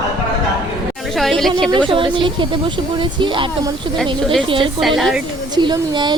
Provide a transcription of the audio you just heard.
আমরা সবাই মিলে খেতে বসে এখানে আমরা সবাই পড়েছি। মিলে খেতে বসে পড়েছি। আর তোমাদের সাথে মেনুটা আর চলে এসেছে শেয়ার করে নিই। স্যালাড। ছিল মিনারেল।